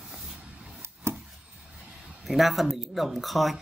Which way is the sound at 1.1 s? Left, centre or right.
Right.